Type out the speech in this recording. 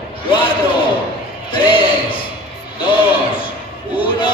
4, 3, 2, 1.